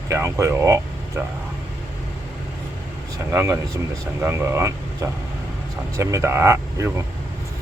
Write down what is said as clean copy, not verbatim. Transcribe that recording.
않고요. 자, 생강근 있습니다. 생강근. 자, 산채입니다. 1분.